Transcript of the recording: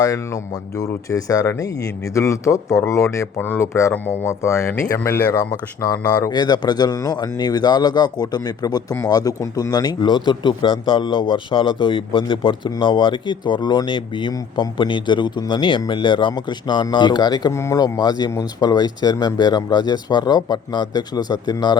మంజూరు చేశారని, ఈ నిధులతో త్వరలోనే పనులు ప్రారంభమవుతాయని ఎమ్మెల్యే రామకృష్ణ అన్నారు. పేద ప్రజలను అన్ని విధాలుగా కూటమి ప్రభుత్వం ఆదుకుంటుందని, లోతట్టు ప్రాంతాల్లో వర్షాలతో ఇబ్బంది పడుతున్న వారికి త్వరలోనే బియ్యం పంపిణీ జరుగుతుందని ఎమ్మెల్యే రామకృష్ణ అన్నారు. ఈ కార్యక్రమంలో మాజీ municipal vice chairman Beram Rajeswara Rao, పట్టణ అధ్యక్షులు సత్యనారాయణ.